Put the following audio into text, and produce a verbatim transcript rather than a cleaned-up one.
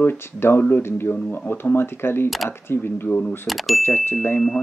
Download እንዲሆኑ፣ automatically active እንዲሆኑ ስልኮቻችን ላይ ሆነ።